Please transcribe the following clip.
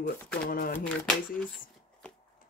What's going on here, Pisces?